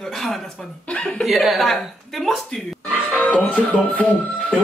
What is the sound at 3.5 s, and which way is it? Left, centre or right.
Speech, left.